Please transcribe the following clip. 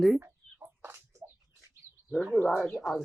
ఉంది.